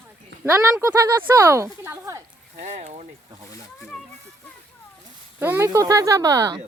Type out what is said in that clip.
নানান কোথায় যাচ্ছ? হ্যাঁ, অনেক। তুমি কোথায় যাবা?